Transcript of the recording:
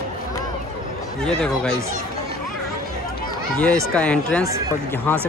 ये देखो गाइस, ये इसका एंट्रेंस और यहाँ से।